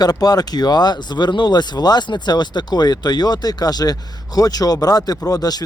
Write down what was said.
CarPark.ua звернулась власниця ось такої Тойоти, каже, хочу обрати продаж.